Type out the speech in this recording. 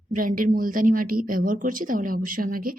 ব্র্যান্ডের মুলতানি মাটি ব্যবহার করছি, তাহলে অবশ্যই আমাকে।